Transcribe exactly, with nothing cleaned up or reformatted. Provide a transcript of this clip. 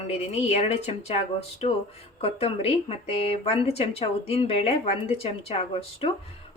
ಎರಡು ಚಮಚ ಆಗುವಷ್ಟು ಕೊತ್ತಂಬರಿ ಮತ್ತು ಒಂದು ಚಮಚ ಉದ್ದಿನಬೇಳೆ, ಒಂದು ಚಮಚ ಆಗುವಷ್ಟು.